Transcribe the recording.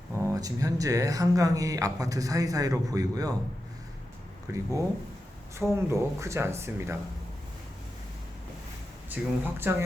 지금 현재 한강이 아파트 사이사이로 보이고요. 그리고 소음도 크지 않습니다. 지금 확장형.